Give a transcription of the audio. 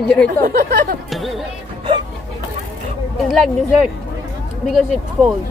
Refrigerator. It's like dessert because it's cold.